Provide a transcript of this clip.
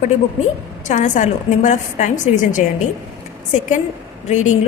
ఒకటి బుక్ని చాలాసార్లు number of times revision చేయండి. సెకండ్ రీడింగ్లో.